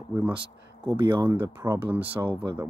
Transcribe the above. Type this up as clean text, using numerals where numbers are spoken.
We must go beyond the problem solver that